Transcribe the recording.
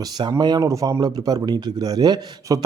செம்மையான ஒரு ஃபார்மில் ப்ரிப்பேர் பண்ணிட்டு இருக்கிறாரு. ஸோ.